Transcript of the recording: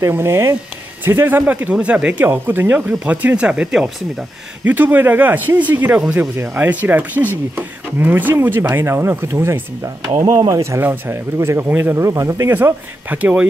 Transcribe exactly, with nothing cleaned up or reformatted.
때문에 제자리에서 한 바퀴 도는 차 몇 개 없거든요. 그리고 버티는 차 몇 대 없습니다. 유튜브에다가 신식이라고 검색해보세요. 알씨라이프 신식이 무지무지 많이 나오는 그 동영상이 있습니다. 어마어마하게 잘 나온 차예요. 그리고 제가 공회전으로 방금 당겨서 밖에.